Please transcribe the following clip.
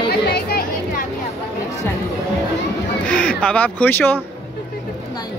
अब आप खुश हो? नहीं।